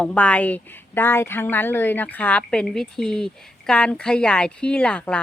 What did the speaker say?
ใบได้ทั้งนั้นเลยนะคะ เป็นวิธีการขยายที่หลากหลาย